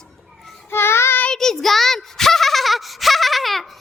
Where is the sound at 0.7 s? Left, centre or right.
Left.